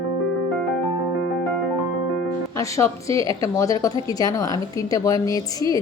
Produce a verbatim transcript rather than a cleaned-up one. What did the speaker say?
আর সবচেয়ে একটা মজার কথা কি জানো, আমি তিনটা বয়াম নিয়েছি।